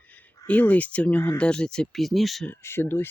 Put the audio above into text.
І листя в нього держиться пізніше, ще досі.